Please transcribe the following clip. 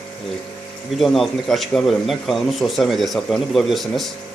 Videonun altındaki açıklama bölümünden kanalımın sosyal medya hesaplarını bulabilirsiniz.